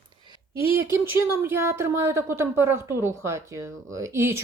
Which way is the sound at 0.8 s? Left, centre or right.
Centre.